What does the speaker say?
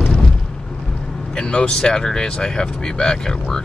And most Saturdays I have to be back at work.